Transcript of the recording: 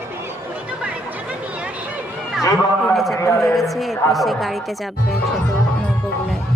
ট্রেনে চাপা হয়ে গেছে, এরপর সে গাড়িতে চাপবে ছোট নৌকোগুলোয়।